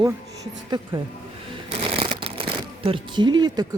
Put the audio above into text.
О, що це таке? Тортільї таке.